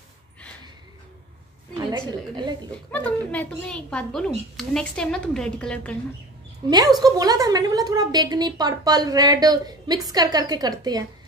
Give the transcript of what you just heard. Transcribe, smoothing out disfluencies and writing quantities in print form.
अलग लुक, अलग लुक। मैं तुम्हें एक बात बोलूं, नेक्स्ट टाइम ना तुम रेड कलर करना। मैं उसको बोला था, मैंने बोला थोड़ा बैंगनी, purple, red mix कर करके करते हैं।